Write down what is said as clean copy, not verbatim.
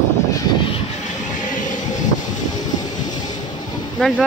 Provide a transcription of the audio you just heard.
02.